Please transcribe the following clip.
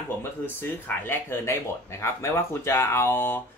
ผมก็คือซื้อขายแลก turn ได้หมดนะครับ ไม่ว่าคุณจะเอา